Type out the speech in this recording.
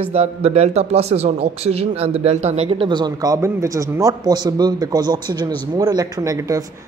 That the delta plus is on oxygen and the delta negative is on carbon, which is not possible because oxygen is more electronegative.